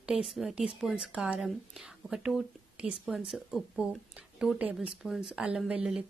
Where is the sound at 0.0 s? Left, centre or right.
Centre.